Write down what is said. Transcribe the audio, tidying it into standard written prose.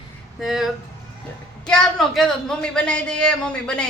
ક્યારનો કહેતો હતો, મમ્મી બનાવી દઈએ, મમ્મી બનાવી.